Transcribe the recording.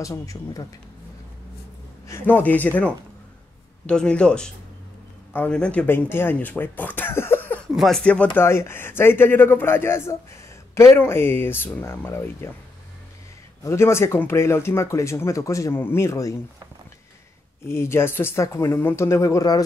Pasó mucho, muy rápido. No, 17 no. 2002. A 2021, 20 años, güey, puta. Más tiempo todavía. O sea, 20 años no compraba yo eso. Pero es una maravilla. Las últimas que compré, la última colección que me tocó se llamó Mirrodin. Y ya esto está como en un montón de juegos raros.